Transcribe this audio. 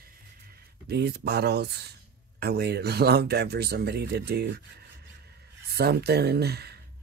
These bottles, I waited a long time for somebody to do something.